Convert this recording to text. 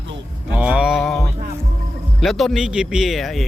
ปลูก อ๋อ แล้วต้นนี้กี่ปีอะเอก?